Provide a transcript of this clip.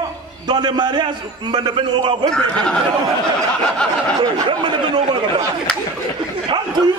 Dans les mariages, mbanda beno kwa kwe. Mbanda beno kwa kwa. Ankuyu.